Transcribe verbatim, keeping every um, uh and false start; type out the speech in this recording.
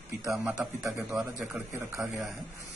पिता माता पिता के द्वारा जकड़ के रखा गया है।